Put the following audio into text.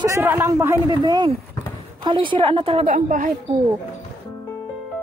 Sira na ang bahay ni Bebeng. Haloy, sira na talaga ang bahay ko.